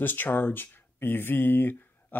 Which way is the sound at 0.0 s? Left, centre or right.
Left.